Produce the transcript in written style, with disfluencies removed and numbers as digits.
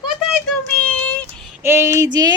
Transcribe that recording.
কোথায় তুমি? এই যে।